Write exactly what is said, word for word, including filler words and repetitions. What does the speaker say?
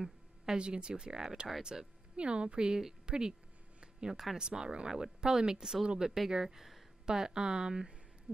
As you can see with your avatar, it's a, you know, a pretty, pretty, you know, kind of small room. I would probably make this a little bit bigger, but um,